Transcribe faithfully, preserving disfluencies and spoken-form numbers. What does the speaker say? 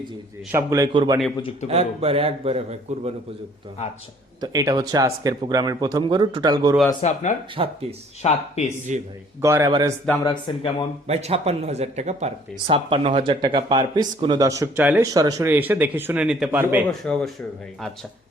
জি জি। সবগুলোই কোরবানি উপযুক্ত গরু। একবারে একবারে ভাই, কুরবানি উপযুক্ত। আচ্ছা, তো এটা হচ্ছে আজকের প্রোগ্রামের প্রথম গরু। টোটাল গরু আছে আপনার সাত পিস। সাত পিস। জি ভাই। গড় এভারেজ দাম রাখছেন কেমন? ভাই, ছাপ্পান্ন হাজার টাকা পার পিস। ছাপ্পান্ন হাজার টাকা পার পিস। কোনো দর্শক চাইলে সরাসরি এসে দেখে শুনে নিতে পারবে। অবশ্যই অবশ্যই ভাই। আচ্ছা।